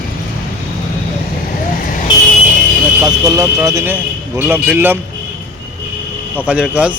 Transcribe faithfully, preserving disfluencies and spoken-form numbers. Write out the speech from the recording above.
অনেক কাজ করলাম সারাদিনে, ঘুরলাম ফিরলাম, অকাজের কাজ।